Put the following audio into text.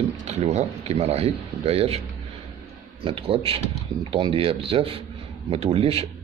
تخلوها كيما راهي باش ما تقعدش مطونديه بزاف وما توليش.